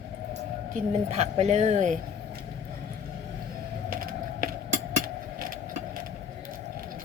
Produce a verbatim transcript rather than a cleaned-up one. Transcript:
กินเป็นผักไปเลย